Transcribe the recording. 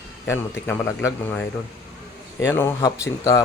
Yan, muntik na malaglag mga idol. Ayan oh, half sinta.